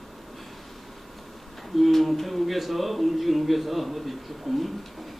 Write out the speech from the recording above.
태국에서 움직이는 옥에서 어디 조금.